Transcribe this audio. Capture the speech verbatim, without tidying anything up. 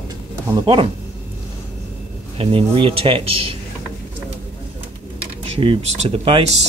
on the bottom, and then reattach tubes to the base.